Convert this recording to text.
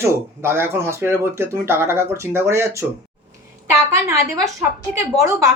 দাদা এখন হসপিটালে ভর্তি, আর তুমি টাকা টাকা করে চিন্তা করে যাচ্ছ। টাকা না দেওয়ার সব থেকে বড়।